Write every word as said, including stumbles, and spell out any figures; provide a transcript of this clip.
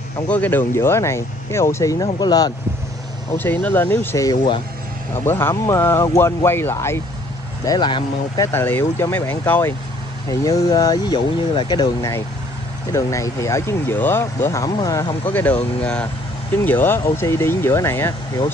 Không có cái đường giữa này, cái oxy nó không có lên, oxy nó lên yếu xìu à. Mà bữa hổm uh, quên quay lại để làm một cái tài liệu cho mấy bạn coi. Thì như uh, ví dụ như là cái đường này, cái đường này thì ở chính giữa, bữa hổm uh, không có cái đường uh, chính giữa, oxy đi chính giữa này á thì oxy.